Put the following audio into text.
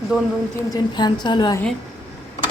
दोन दोन तीन तीन फॅन चालू आहे.